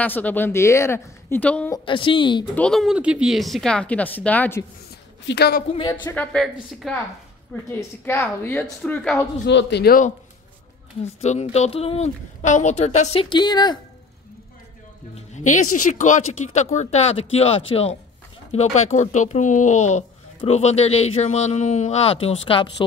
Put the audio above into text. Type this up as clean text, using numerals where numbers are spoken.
Praça da Bandeira. Então, assim, todo mundo que via esse carro aqui na cidade ficava com medo de chegar perto desse carro, porque esse carro ia destruir o carro dos outros, entendeu? Então todo mundo. Ah, o motor tá sequinho, né? Esse chicote aqui que tá cortado aqui, ó, tião. E meu pai cortou pro Vanderlei Germano num... Ah, tem uns cabos.